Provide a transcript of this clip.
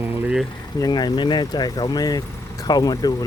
หรือยังไงไม่แน่ใจเขาไม่เข้ามาดู